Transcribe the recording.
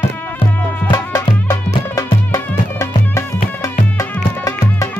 (no speech)